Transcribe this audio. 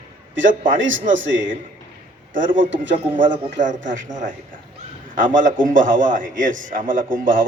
तिच्यात पाणीच नसेल तर मग तुमच्या कुंभाला कुठला अर्थ असणार आहे का? आम्हाला कुंभ हवा आहे. येस, आम्हाला कुंभ हवा.